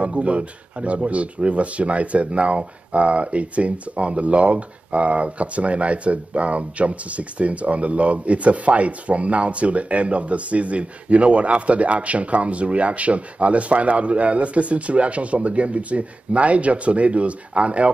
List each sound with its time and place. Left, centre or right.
0.0 s speech: right